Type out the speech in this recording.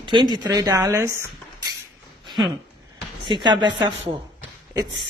$23. Sika bɛsa for. It's.